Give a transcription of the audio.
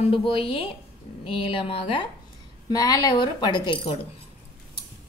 கொண்டு போய் நீளமாக மேலே ஒரு படுக்கை கோடு.